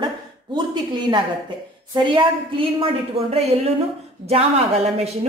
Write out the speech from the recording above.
ಪೂರ್ತಿ ಕ್ಲೀನ್ ಆಗತ್ತೆ. ಸರಿಯಾಗಿ ಕ್ಲೀನ್ ಮಾಡಿ ಇಟ್ಕೊಂಡ್ರೆ ಎಲ್ಲೂ ಜಾಮ್ ಆಗಲ್ಲ ಮೆಷಿನ್.